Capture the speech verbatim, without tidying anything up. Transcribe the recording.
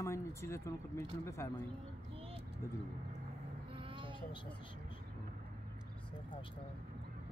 این چیزتون، کد ملیتون رو بفرمایید. بدون. چهارصد و شصت و شش صفر هشتاد.